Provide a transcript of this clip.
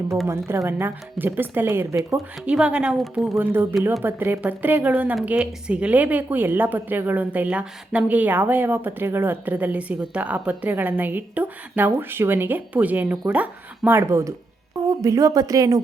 ಎಂಬ ಮಂತ್ರವನ್ನು ಜಪಿಸ್ತಲೇ ಇರಬೇಕು. ಇವಾಗ ನಾವು ಒಂದು ಬಿಲ್ವಪತ್ರೆ, ಪತ್ರೆಗಳು ನಮಗೆ ಸಿಗಲೇಬೇಕು, ಎಲ್ಲ ಪತ್ರೆಗಳು ಅಂತ ಇಲ್ಲ. ನಮಗೆ ಯಾವ ಯಾವ ಪತ್ರೆಗಳು ಹತ್ರದಲ್ಲಿ ಸಿಗುತ್ತೋ ಆ ಪತ್ರೆಗಳನ್ನು ಇಟ್ಟು ನಾವು ಶಿವನಿಗೆ ಪೂಜೆಯನ್ನು ಕೂಡ ಮಾಡ್ಬೋದು. ನಾವು ಬಿಲ್ವಪತ್ರೆಯನ್ನು.